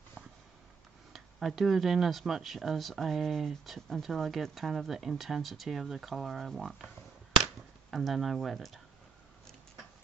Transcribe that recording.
I do it in as much as I until I get kind of the intensity of the color I want, and then I wet it.